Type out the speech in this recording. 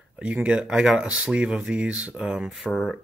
You can get, I got a sleeve of these for